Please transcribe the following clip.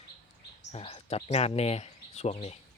จัดงานแหน่ช่วงนี้